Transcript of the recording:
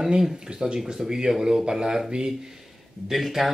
Quest'oggi in questo video volevo parlarvi del cambio.